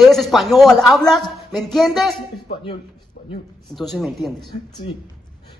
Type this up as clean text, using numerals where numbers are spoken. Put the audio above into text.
Español, ¿hablas? ¿Me entiendes? Español, español. Entonces me entiendes. Sí.